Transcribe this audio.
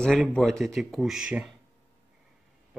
Разгребать эти кущи.